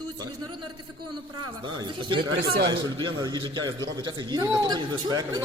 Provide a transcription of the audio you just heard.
Міжнародно ратифіковано право. Знаю, статтю Ви 3 знаю, що людина, її життя і здоров'я, честь, її для того безпека.